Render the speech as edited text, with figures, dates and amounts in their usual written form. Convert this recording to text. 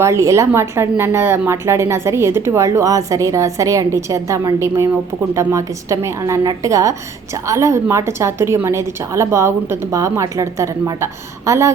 వాళ్ళు ఎలా మాట్లాడినా సరే ఎదుటి వాళ్ళు సరేరా, సరే అండి, చేద్దామండి, మేము ఒప్పుకుంటాం, మాకు ఇష్టమే అని అన్నట్టుగా చాలా మాట చాతుర్యం అనేది చాలా బాగుంటుంది, బాగా మాట్లాడతారనమాట. అలా.